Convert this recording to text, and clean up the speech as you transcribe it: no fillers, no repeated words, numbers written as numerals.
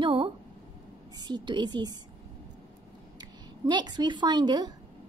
No C2 exists. Next, we find the